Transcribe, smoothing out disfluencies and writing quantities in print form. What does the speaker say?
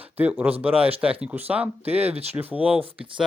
Ти розбираєш техніку сам, ти відшліфував під себе.